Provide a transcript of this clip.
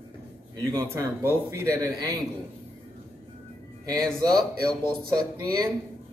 And you're gonna turn both feet at an angle. Hands up, elbows tucked in.